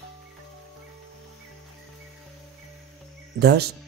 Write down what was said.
2.